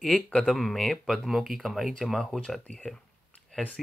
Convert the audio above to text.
एक कदम में पद्मों की कमाई जमा हो जाती है। ऐसी।